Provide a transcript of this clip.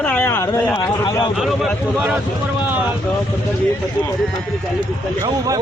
5, 10, 15, 20, 25, 30, 35, 40, 45.